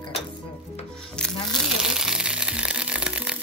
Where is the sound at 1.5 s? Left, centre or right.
Centre.